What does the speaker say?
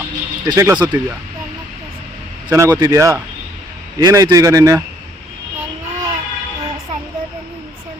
ಎಷ್ಟನೇ ಕ್ಲಾಸ್ ಓದ್ತಿದ್ಯಾ? ಚೆನ್ನಾಗಿ ಓದ್ತಿದ್ಯಾ? ಏನಾಯಿತು ಈಗ ನಿನ್ನೆ? ನಿನ್ನೆ ಸಂಜೆ ಬಂದು ಹಿಂಸೆ.